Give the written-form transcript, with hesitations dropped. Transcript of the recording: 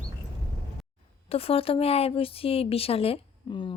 তো প্রথমে আয় বসছি বিশালে।